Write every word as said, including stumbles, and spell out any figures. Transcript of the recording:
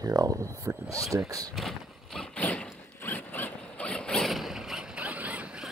Hear all the freaking sticks.